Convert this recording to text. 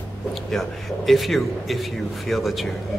Yeah, if you feel that you